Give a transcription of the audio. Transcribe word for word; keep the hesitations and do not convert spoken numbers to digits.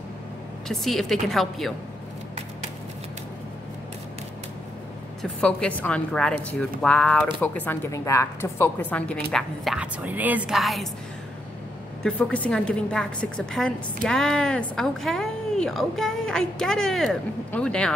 To see if they can help you. To focus on gratitude. Wow, to focus on giving back. To focus on giving back. That's what it is, guys. They're focusing on giving back. Six of Pents. Yes. Okay. Okay. I get it. Oh, damn.